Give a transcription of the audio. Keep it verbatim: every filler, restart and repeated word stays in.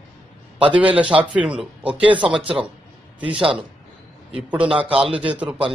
పదివేల షార్ట్ ఫిల్మ్లు ఒకే సంవత్సరం తీశాను. ఇప్పుడు నా కాళ్ళు చేతులు పని.